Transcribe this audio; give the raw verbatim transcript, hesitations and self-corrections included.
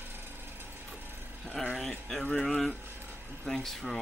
Alright, everyone, thanks for